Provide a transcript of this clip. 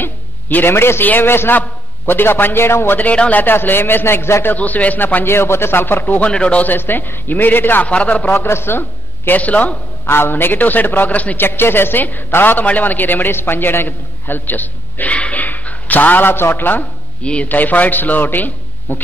ఈ రెమెడీస్ ఏ వేసినా కొద్దిగా పనిచేయడం, వదిలేయడం, లేకపోతే అసలు ఏం వేసినా ఎగ్జాక్ట్గా చూసి వేసినా పని చేయకపోతే సల్ఫర్ 200 డోస్ వేస్తే ఇమీడియట్గా ఆ ఫర్దర్ ప్రోగ్రెస్ కేసులో ఆ నెగిటివ్ సైడ్ ప్రోగ్రెస్ని చెక్ చేసేసి తర్వాత మళ్ళీ మనకి రెమెడీస్ పనిచేయడానికి హెల్ప్ చేస్తుంది. చాలా చోట్ల ఈ టైఫాయిడ్స్లో ఒకటి.